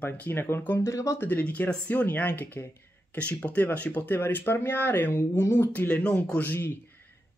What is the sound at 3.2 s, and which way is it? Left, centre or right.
Speech, centre.